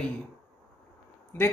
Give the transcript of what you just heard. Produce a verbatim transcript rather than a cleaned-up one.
दे।